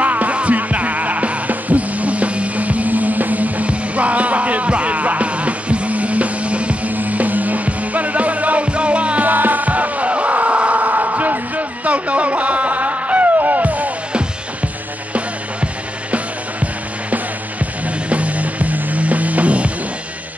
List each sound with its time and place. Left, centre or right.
0.0 s music: right
6.9 s music: right
9.3 s music: right
15.1 s music: right
17.8 s music: right